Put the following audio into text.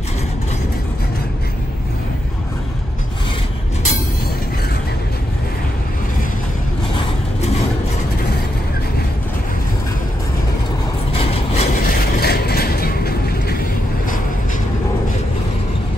(no speech)